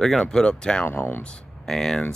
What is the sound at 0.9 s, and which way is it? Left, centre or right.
Speech, left.